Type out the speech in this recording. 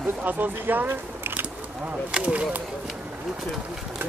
Biz asosiygami?